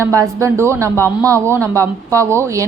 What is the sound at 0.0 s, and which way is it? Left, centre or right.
A woman's voice, centre.